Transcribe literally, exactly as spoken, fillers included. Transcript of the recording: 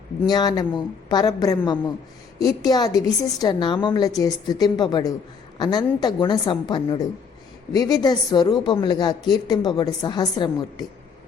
జ్ఞానము, పరబ్రహ్మము ఇత్యాది విశిష్ట నామములచే స్తుతింపబడు అనంత గుణ సంపన్నుడు, వివిధ స్వరూపములుగా కీర్తింపబడు సహస్రమూర్తి.